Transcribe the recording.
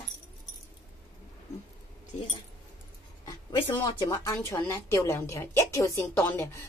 這個啊，為什麼這麼安全呢？丟兩條，一條線斷了。